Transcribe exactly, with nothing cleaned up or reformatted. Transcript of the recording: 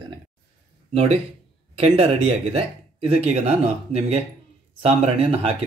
ನೋಡಿ, ಕೆಂಡ ರೆಡಿಯಾಗಿದೆ. ಇದಕ್ಕೀಗ ನಾನು ನಿಮಗೆ ಸಾಂಬ್ರಾಣಿಯನ್ನು ಹಾಕಿ.